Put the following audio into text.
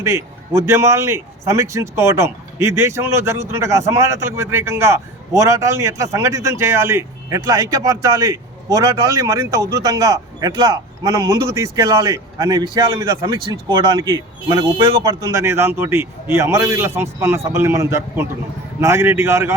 ఉద్యమాల్ని సమీక్షించుకోవటం, ఈ దేశంలో జరుగుతున్న అసమానతలకు వ్యతిరేకంగా పోరాటాలని ఎట్లా సంఘటితం చేయాలి, ఎట్లా ఐక్యపరచాలి, పోరాటాలని మరింత ఉధృతంగా ఎట్లా మనం ముందుకు తీసుకెళ్ళాలి అనే విషయాల మీద సమీక్షించుకోవడానికి మనకు ఉపయోగపడుతుందనే దాంతో ఈ అమరవీరుల సంస్మరణ సభల్ని మనం జరుపుకుంటున్నాం. నాగిరెడ్డి గారు.